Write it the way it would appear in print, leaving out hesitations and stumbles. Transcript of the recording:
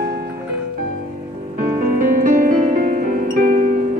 (no speech)